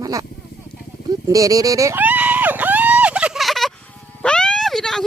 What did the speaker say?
มาละ เด้เด้เด้เด้ ว้า พี่น้อง